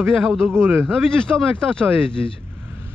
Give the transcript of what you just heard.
Wjechał do góry. No widzisz, Tomek, tak trzeba jeździć.